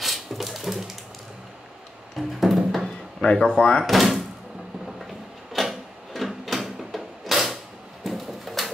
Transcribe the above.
Này có khóa.